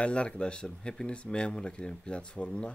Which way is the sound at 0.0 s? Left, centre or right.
Left.